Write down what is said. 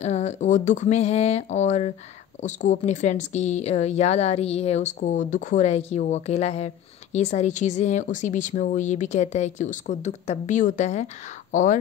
वो दुख में है और उसको अपने फ्रेंड्स की याद आ रही है, उसको दुख हो रहा है कि वो अकेला है, ये सारी चीज़ें हैं। उसी बीच में वो ये भी कहता है कि उसको दुख तब भी होता है और।